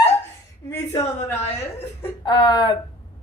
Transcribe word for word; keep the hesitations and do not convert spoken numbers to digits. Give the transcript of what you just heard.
Me too, Anaya. Uh.